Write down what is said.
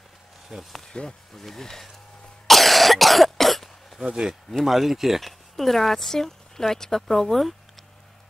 Сейчас еще, погоди. Смотри, не маленькие. Грации. Давайте попробуем.